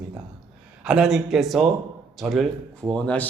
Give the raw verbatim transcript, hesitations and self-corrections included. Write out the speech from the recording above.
하나님께서 저를 구원하시.